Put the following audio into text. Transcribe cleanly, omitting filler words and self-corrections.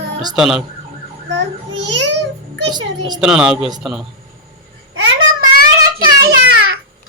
ఇస్తాను, ఇస్తున్నా, నాకు ఇస్తాను.